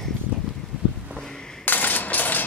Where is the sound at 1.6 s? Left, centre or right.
Left.